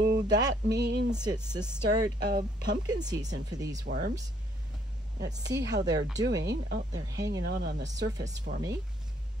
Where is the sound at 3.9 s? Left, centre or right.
Right.